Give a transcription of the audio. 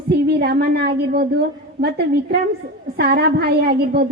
CV Raman ಆಗಿರ್ಬೋದು ಮತ್ತು ವಿಕ್ರಮ್ ಸಾರಾಭಾಯಿ ಆಗಿರ್ಬೋದು.